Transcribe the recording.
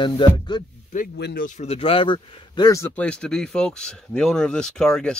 And good big windows for the driver. There's the place to be, folks. The owner of this car gets